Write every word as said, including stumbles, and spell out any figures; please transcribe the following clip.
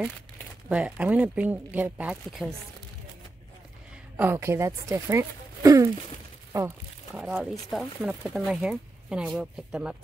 But I'm gonna bring get it back because, oh, okay, that's different. Oh, God, all these fell. I'm gonna put them right here, and I will pick them up.